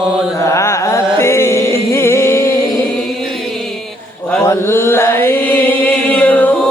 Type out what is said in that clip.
ذاته والليل.